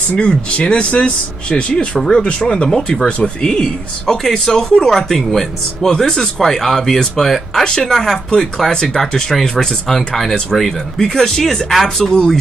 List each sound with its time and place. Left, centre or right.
0.2 s speech: left